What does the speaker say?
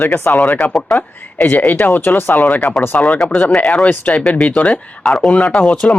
সালোয়ারের কাপড়টা, এই যে এইটা হচ্ছিল সালোয়ারের কাপড়। সালোয়ারের কাপড় হচ্ছে আপনার অ্যারো টাইপের ভিতরে, আর ওড়নাটা হচ্ছিল।